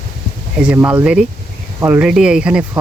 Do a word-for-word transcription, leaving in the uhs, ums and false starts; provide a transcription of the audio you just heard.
এই যে mulberry already এইখানে।